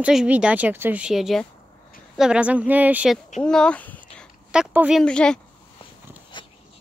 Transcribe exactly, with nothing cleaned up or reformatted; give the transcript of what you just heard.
Coś widać, jak coś jedzie. Dobra, zamknę się. No, tak powiem, że.